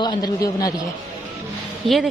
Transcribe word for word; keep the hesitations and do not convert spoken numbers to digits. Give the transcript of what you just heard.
अंदर वीडियो बना रही है। ये।